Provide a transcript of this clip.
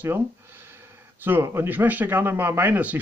So, und ich möchte gerne mal meine Sicht.